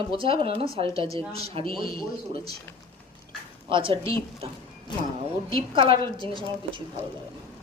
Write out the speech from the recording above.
বোঝা যাবে না না শাড়িটা যে শাড়ি পরেছি। আচ্ছা ডিপটা না, ও ডিপ কালারের জিনিস আমার কিছুই ভালো লাগে না।